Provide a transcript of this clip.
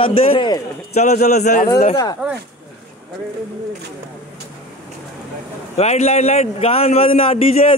চলো চলো sir, light light light, গান বাজনা, ডিজে।